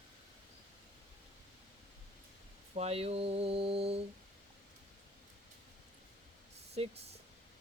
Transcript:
5, 6.